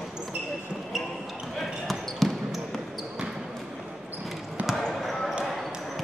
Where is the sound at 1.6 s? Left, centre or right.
Centre.